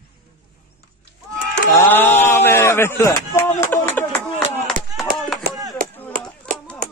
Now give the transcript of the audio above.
Ah, bene, bene.